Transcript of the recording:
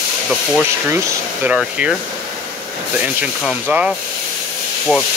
The four screws that are here, the engine comes off. Well,